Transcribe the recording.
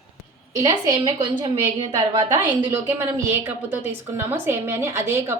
ఇలా సేమియా కొంచెం వేగిన తర్వాత ఇందులోకి మనం ఏ కప్పుతో తీసుకున్నామో సేమియాని అదే కప్పు.